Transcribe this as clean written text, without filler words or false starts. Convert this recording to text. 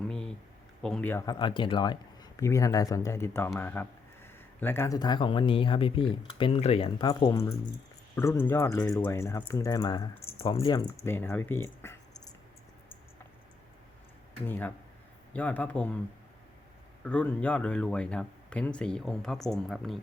มีองค์เดียวครับเอา700พี่ๆท่านใดสนใจติดต่อมาครับ และการสุดท้ายของวันนี้ครับพี่ๆเป็นเหรียญพระพรหม รุ่นยอดรวยๆนะครับเพิ่งได้มาพร้อมเลี่ยมเลยนะครับพี่ๆนี่ครับ ยอดพระพรหม รุ่นยอดรวยๆนะครับ เพ้นสีองค์พระพรหมครับนี่